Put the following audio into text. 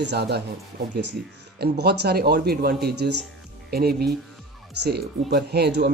ज़्यादा हैं obviously. And बहुत सारे और भी एडवांटेजेस NAV से ऊपर हैं जो।